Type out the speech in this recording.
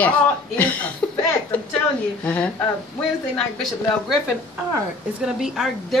All in effect. I'm telling you. Wednesday night, Bishop Mel Griffin is going to be our.